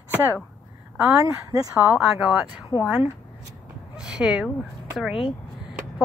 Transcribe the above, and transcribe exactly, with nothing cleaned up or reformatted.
So, on this haul, I got one, two, three,